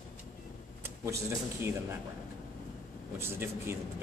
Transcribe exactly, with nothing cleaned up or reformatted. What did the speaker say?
Which is a different key than that rack, which is a different key than the